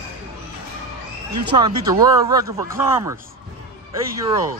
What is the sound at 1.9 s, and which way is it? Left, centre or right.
Speech, centre.